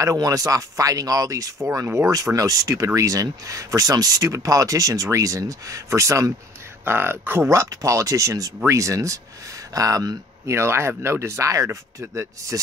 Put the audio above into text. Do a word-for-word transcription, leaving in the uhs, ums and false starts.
I don't want us off fighting all these foreign wars for no stupid reason, for some stupid politician's reasons, for some uh, corrupt politician's reasons. Um, you know, I have no desire to, to, to